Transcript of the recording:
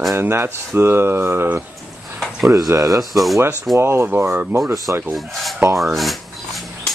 And that's the, what is that? That's the west wall of our motorcycle barn.